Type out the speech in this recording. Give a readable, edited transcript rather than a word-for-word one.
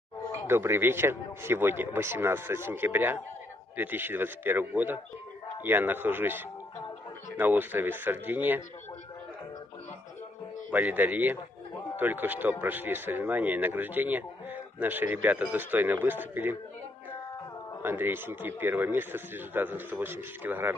Добрый вечер. Сегодня 18 сентября 2021 года. Я нахожусь на острове Сардиния, Валидария. Только что прошли соревнования и награждения. Наши ребята достойно выступили. Андрей Синьки первое место с результатом 180 кг.